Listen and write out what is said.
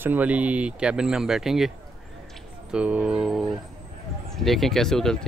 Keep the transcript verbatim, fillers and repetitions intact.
वाली कैबिन में हम बैठेंगे, तो देखें कैसे उतरते हैं।